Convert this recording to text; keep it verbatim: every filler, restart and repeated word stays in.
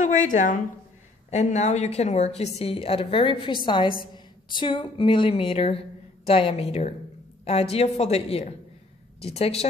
The way down, and now you can work, you see, at a very precise two millimeter diameter, ideal for the ear. Detection.